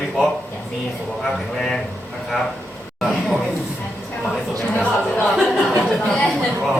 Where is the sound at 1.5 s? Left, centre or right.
Centre.